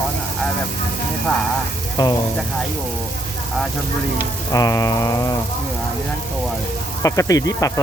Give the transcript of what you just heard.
อนอะแบบเมษา อ๋อ จะขายอยู่ชลบุรี อ๋อ เหนือนี่ทั้งตัวเลย ปกติที่ปัก